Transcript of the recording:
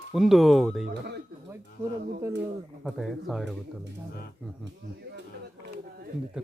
ಒಂದು ದೈವ. ಪೂರ ಭೂತಲು. ಮತ್ತೆ ಸಾವಿರ ಗೊತ್ತಲ್ಲ. ಹ್ಞೂ ಹ್ಞೂ ಹ್ಞೂ.